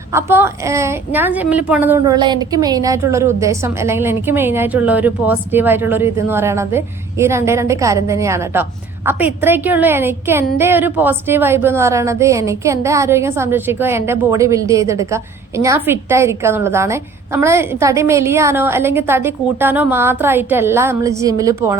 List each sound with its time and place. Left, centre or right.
0.1 s a woman's voice: centre